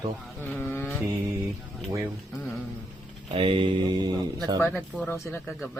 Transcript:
Si Wew. Ay Nagpuraw sila kagabi.